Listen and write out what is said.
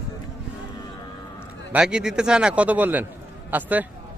ভাই কি দিতে চায় না? কত বললেন? আসতে।